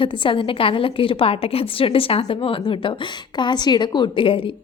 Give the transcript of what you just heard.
കത്തിച്ച് അതിന്റെ കനലൊക്കെ ഒരു പാട്ടൊക്കെ കത്തിച്ചുകൊണ്ട് ശാന്തമ്മ വന്നു കേട്ടോ, കാശിയുടെ കൂട്ടുകാരി.